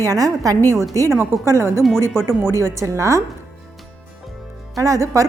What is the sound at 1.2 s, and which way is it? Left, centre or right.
A woman's voice, right.